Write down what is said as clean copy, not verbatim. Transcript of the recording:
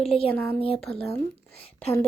Böyle yanağını yapalım. Pembe.